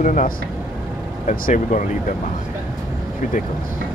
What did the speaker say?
Us, and say we're going to leave them behind. It's ridiculous.